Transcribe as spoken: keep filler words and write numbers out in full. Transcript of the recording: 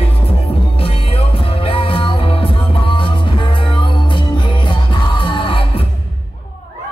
Real down to my girl. Yeah, I.